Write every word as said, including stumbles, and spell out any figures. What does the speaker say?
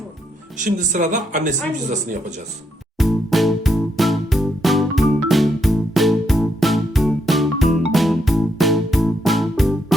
Şimdi sırada annesinin pizzasını yapacağız.